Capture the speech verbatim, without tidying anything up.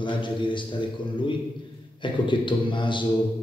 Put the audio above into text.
Coraggio di restare con lui, ecco che Tommaso.